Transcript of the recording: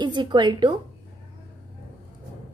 Is equal to.